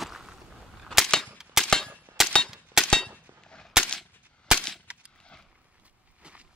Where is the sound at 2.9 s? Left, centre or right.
Centre.